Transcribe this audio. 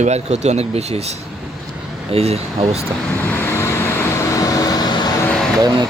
এবার ক্ষতি অনেক বেশি হয়েছে। এই যে অবস্থা, ভাই অনেক।